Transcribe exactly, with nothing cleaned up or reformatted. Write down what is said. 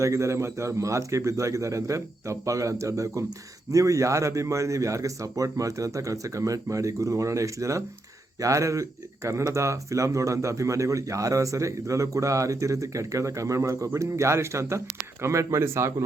ಬಿದ್ದೋಗಿದ್ದಾರೆ ಮತ್ತು ಅವ್ರ ಮಾತಿಗೆ ಬಿದ್ದೋಗಿದ್ದಾರೆ ಅಂದರೆ ತಪ್ಪಾಗಲ್ಲ ಅಂತ ಹೇಳ್ಬೇಕು. ನೀವು ಯಾರ ಅಭಿಮಾನಿ, ನೀವು ಯಾರಿಗೆ ಸಪೋರ್ಟ್ ಮಾಡ್ತೀರ ಅಂತ ಕನ್ಸ ಕಮೆಂಟ್ ಮಾಡಿ ಗುರು. ನೋಡೋಣ ಎಷ್ಟು ಜನ ಯಾರ್ಯಾರು ಕನ್ನಡದ ಫಿಲಮ್ ನೋಡೋಂಥ ಅಭಿಮಾನಿಗಳು ಯಾರು ಸರಿ ಇದರಲ್ಲೂ ಕೂಡ ಆ ರೀತಿ ರೀತಿ ಕೆಟ್ಟ ಕೆಟ್ಟ ಕಮೆಂಟ್ ಮಾಡಕ್ಕೆ ಹೋಗ್ಬೇಡಿ. ನಿಮ್ಗೆ ಯಾರು ಇಷ್ಟ ಅಂತ ಕಮೆಂಟ್ ಮಾಡಿ ಸಾಕು.